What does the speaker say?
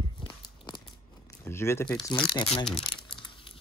Eu devia ter feito isso há muito tempo, né, gente?